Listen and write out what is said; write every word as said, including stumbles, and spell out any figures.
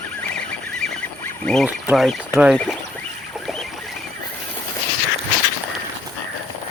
Oh, strike, strike.